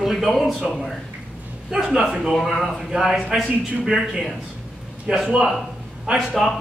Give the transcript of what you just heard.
Really going somewhere. There's nothing going on out there, guys. I see two beer cans. Guess what? I stopped.